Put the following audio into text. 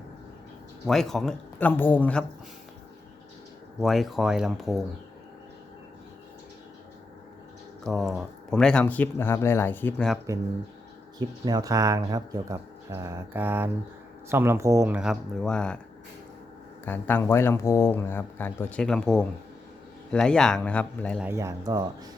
ไว้ของลำโพงนะครับ ไว้คอยลำโพง ก็ผมได้ทำคลิปนะครับหลาย ๆ คลิปนะครับ เป็นคลิปแนวทางนะครับ เกี่ยวกับ การซ่อมลำโพงนะครับ หรือว่าการตั้งไว้ลำโพงนะครับ การตรวจเช็คลำโพง หลายอย่างนะครับ หลาย ๆ อย่างก็